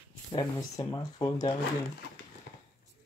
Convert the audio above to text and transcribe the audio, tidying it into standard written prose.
Let me see my phone down again.